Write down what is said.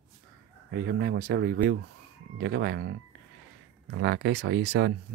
Thì hôm nay mình sẽ review cho các bạn là cái sợi dây sên.